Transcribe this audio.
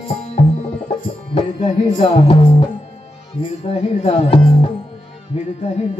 हिँड्दा हिँड्दा हिँड्दा हिँड्दा हिँड्दा हिँड्दा।